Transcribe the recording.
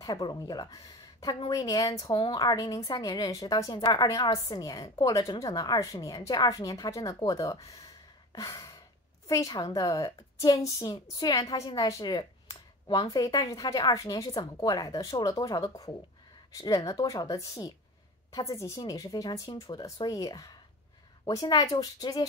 太不容易了。他跟威廉从2003年认识到现在2024年，过了整整的20年。这20年他真的过得，唉，非常的艰辛。虽然他现在是王妃，但是他这20年是怎么过来的？受了多少的苦，忍了多少的气，他自己心里是非常清楚的。所以，我现在就是直接。